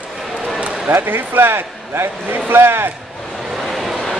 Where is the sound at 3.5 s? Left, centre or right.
Centre.